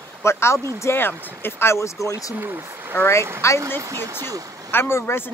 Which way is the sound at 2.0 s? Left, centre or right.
Left.